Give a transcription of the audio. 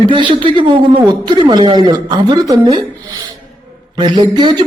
വിദേശത്തേക്ക് പോകുന്ന ഒത്തിരി മലയാളികൾ അവർ തന്നെ ലഗേജ്.